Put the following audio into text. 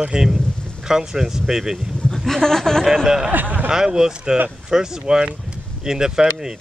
Him conference baby. And I was the first one in the family.